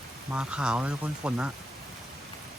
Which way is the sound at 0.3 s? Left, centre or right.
Centre.